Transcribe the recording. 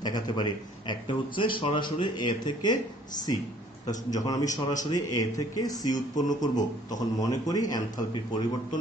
দেখাতে পারি। একটা হচ্ছে সরাসরি এ থেকে সি। যখন আমি সরাসরি এ থেকে সি উৎপন্ন করব তখন মনে করি এনথালপির পরিবর্তন।